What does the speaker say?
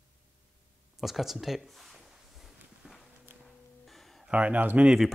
Let's cut some tape. All right, now as many of you